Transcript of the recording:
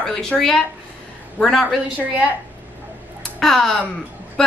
Really sure yet. We're not really sure yet. But